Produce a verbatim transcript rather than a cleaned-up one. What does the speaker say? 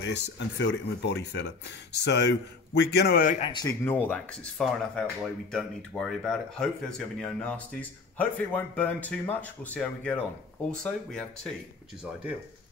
This and filled it in with body filler. So we're going to actually ignore that because it's far enough out of the way, we don't need to worry about it. Hopefully there's going to be no nasties. Hopefully it won't burn too much. We'll see how we get on. Also, we have tea, which is ideal.